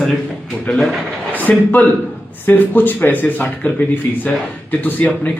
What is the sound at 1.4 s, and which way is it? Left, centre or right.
Speech, left.